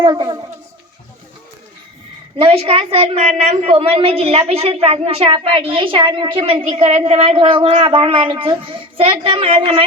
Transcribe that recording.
नमस्कार सर, मार नाम कोमल, म जिल्हा परिषद प्राथमिक शाळा पारडी, ये शाळा मुख्यमंत्री करन तमार घणो घणो आभार मानू छूं। सर, तम आज हमार।